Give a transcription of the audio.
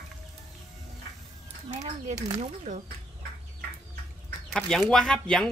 Mấy nắm kia thì nhúng được. Hấp dẫn quá, hấp dẫn.